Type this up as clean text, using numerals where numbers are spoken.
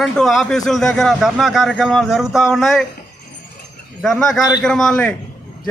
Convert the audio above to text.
Current ఆఫీసుల దగ్గర ధర్నా కార్యక్రమాలు జరుగుతూ ఉన్నాయి. ధర్నా కార్యక్రమాల్ని.